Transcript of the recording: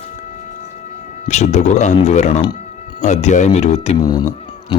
വിശുദ്ധ ഖുർആൻ വിവരണം, അധ്യായം 23.